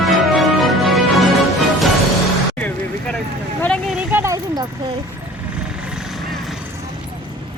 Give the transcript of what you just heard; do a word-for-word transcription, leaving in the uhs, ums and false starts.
Madam, ఇది record అవుతుంది ఒకసారి.